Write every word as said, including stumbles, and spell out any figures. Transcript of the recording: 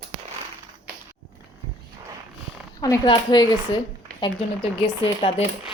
অনেক রাত হয়ে গেছে, একজনে তো গেছে তাদের।